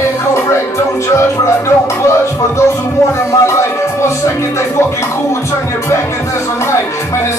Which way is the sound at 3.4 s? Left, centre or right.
Left.